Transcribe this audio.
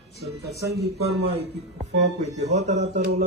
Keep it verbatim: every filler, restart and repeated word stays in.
سرڅنګ کار ما اتفاق و اتحاد طرف.